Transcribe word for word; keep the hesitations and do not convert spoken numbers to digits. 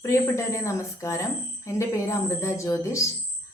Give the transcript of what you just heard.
പ്രിയപ്പെട്ടവരെ നമസ്കാരം. എന്റെ പേര് അമൃത ജ്യോതിഷ്.